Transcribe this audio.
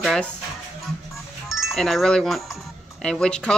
And I really want... And which